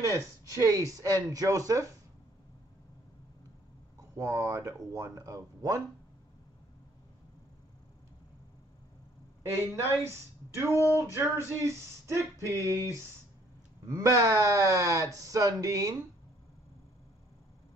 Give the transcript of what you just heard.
Chase and Joseph. Quad 1 of 1. A nice dual jersey stick piece, Mats Sundin.